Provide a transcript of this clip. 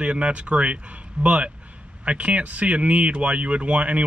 And that's great, but I can't see a need why you would want any.